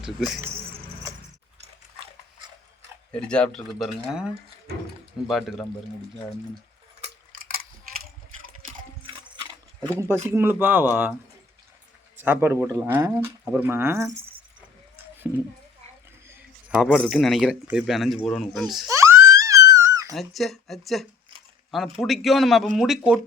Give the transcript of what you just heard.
இருக்கு. எப்படி சாப்பிட்ருக்கு பாருங்க. பாட்டுக்கிறான் பாருங்க. எப்படி ஜாமுன்னு. அதுக்கும் பசிக்கும்ல பாவா. சாப்பாடு போட்டுடலாம் அப்புறமா. சாப்பாடு இருக்குன்னு நினைக்கிறேன். போய் பிணைஞ்சு போடணும் ஃப்ரெண்ட்ஸ். அச்சே அச்சே, அவனை பிடிக்கும். நம்ம அப்போ முடி.